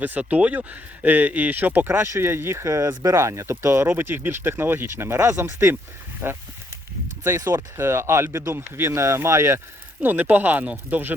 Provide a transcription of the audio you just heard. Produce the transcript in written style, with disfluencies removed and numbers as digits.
Висотою, і що покращує їх збирання, тобто робить їх більш технологічними. Разом з тим, цей сорт Альбідум, він має, ну, непогану довжину.